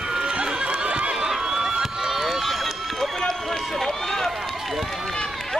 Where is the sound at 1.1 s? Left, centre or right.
Centre.